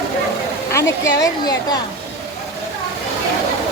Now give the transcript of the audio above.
അനക്കാ വരില്ല കേട്ടാ.